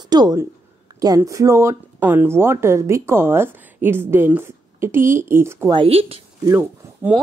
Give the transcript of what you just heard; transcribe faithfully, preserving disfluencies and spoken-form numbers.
Stone can float on water because its density is quite low.